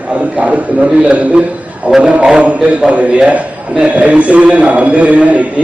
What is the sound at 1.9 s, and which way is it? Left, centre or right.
A man's voice, right.